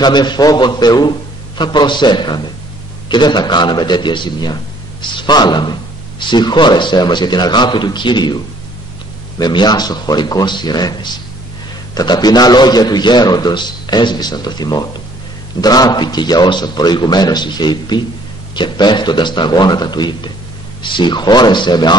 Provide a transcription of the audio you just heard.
Είχαμε φόβο Θεού, θα προσέχαμε και δεν θα κάναμε τέτοια ζημιά. Σφάλαμε, συγχώρεσέ μας για την αγάπη του Κυρίου. Με μια σοχωρικό ηρέμησε. Τα ταπεινά λόγια του γέροντος έσβησαν το θυμό του. Ντράπηκε για όσα προηγουμένως είχε πει και πέφτοντας στα γόνατα του είπε: «Συγχώρεσέ με.